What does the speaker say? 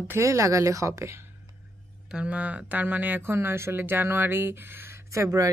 মধ্যে লাগালে হবে। তার মানে এখন আসলে জানুয়ারি, ফেব্রুয়ারি।